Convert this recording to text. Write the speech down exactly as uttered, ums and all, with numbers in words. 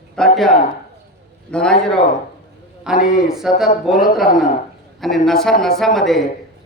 तात्या धनाजीराव आणि सतत बोलत राहणं आणि नसा नसामध्ये.